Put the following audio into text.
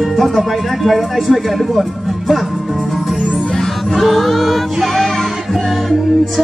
ท่อนต่อไปนะใครเราได้ช่วยกันทุกคนมา ขอแค่เพื่อน